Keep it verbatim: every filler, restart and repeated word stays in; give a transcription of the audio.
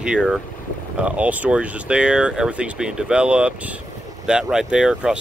Here, uh, all storage is there. Everything's being developed. That right there across.